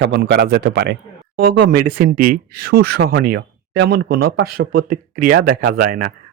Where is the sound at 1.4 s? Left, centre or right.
Right.